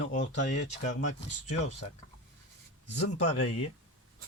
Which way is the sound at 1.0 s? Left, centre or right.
Centre.